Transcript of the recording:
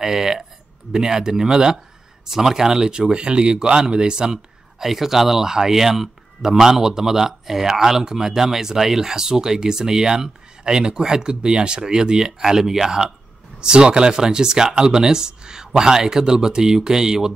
Bini-aadanimada, islamarkaana la joogo xilligii go-aan midaysan ay ka qaadan lahaayeen dhammaan wadamada caalamka, maadaama Israa'iil xasuuq ay geysanayaan ayna ku xadgudbayaan sharciyadii caalamiga ahaa. Sidoo kale Francesca Albanese waxa ay ka dalbatay UK iyo.